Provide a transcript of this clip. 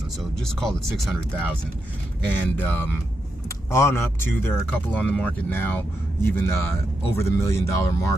So just call it 600,000. And on up to, there are a couple on the market now, even over the $1 million mark.